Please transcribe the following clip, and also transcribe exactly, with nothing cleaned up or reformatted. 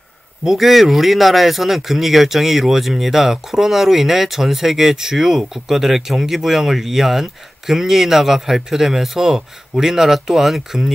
목요일 우리나라에서는 금리 결정이 이루어집니다. 코로나로 인해 전 세계 주요 국가들의 경기 부양을 위한 금리 인하가 발표되면서 우리나라 또한 금리